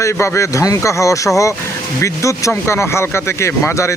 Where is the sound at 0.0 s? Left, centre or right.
Left.